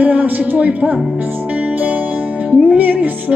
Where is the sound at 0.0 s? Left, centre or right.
Right.